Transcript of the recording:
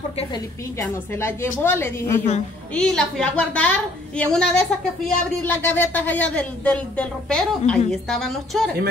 Porque Felipín ya no se la llevó, le dije yo. Y la fui a guardar, y en una de esas que fui a abrir las gavetas allá del ropero, ahí estaban los chores.